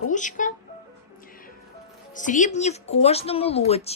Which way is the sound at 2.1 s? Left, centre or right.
Left.